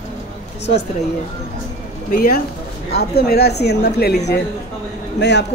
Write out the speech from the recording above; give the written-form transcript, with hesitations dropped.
स्वस्थ रहिए। भैया आप तो मेरा CNF ले लीजिए, मैं आपको।